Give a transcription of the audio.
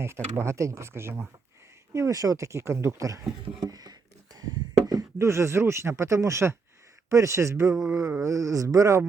Їх так багатенько, скажімо. І вийшов такий кондуктор. Дуже зручно, тому що перше збирав.